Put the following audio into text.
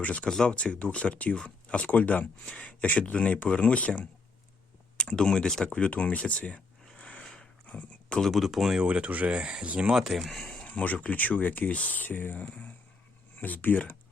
Вже сказав, цих двох сортів Аскольда. Я ще до неї повернуся. Думаю, десь так в лютому місяці. Коли буду повний огляд уже знімати, може, включу якийсь збір.